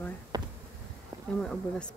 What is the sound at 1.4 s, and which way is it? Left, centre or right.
Speech, centre.